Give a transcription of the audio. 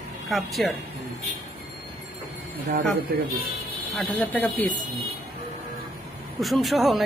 Cup chair. এটা 8,000 টাকা piece. 8,000 টাকা পিস। কুসুম সহ?